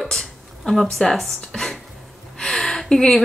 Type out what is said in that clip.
I'm obsessed. You could even